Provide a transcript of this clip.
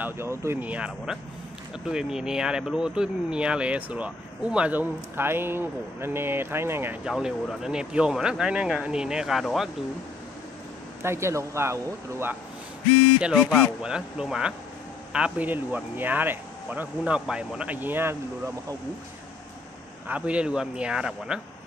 ကိုကျွန်တော်တွေ့မြင်ရတာပေါ့နော်။အတွေ့မြင်နေရတယ်ဘလို့အတွေ့မြင်ရလဲဆိုတော့ဥပမာဆုံးထိုင်းကိုနည်းနည်းထိုင်းနိုင်ငံအကြောင်းလေးကိုတော့နည်းနည်းပြောမှာနော်။ထိုင်းနိုင်ငံအနေနဲ့ကတော့သူတိုက်ကြက်လောကကိုသူတို့ကကြက်လောကကိုပေါ့နော်သူတို့မှာအားပေးတဲ့လူကများတယ်ပေါ့နော်။ခုနောက်ပိုင်းပေါ့နော်အရင်ကလူတော့မဟုတ်ဘူးအားပေးတဲ့လူကများတာပေါ့နော်။